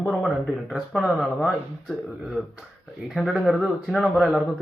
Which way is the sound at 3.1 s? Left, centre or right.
Centre.